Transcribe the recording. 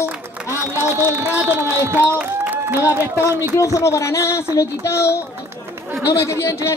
Ha hablado todo el rato, no me ha dejado, no me ha prestado el micrófono para nada, se lo he quitado, no me quería entregar.